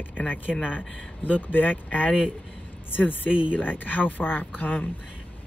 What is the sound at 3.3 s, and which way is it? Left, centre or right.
Speech, right.